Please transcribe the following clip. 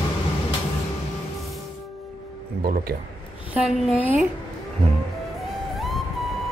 बोलो क्या? सर ने।